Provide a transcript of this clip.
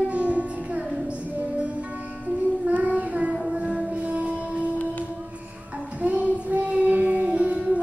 You to come soon, and then my heart will be a place where you.